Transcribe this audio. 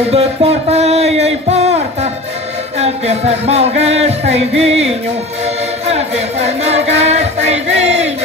De porta em porta, a ver se as malgas têm vinho, a ver se as malgas têm vinho.